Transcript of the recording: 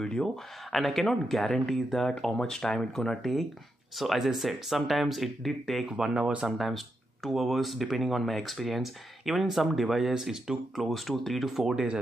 Video, and I cannot guarantee that how much time it's gonna take. So as I said, sometimes it did take 1 hour, sometimes 2 hours, depending on my experience. Even in some devices, it took close to 3 to 4 days.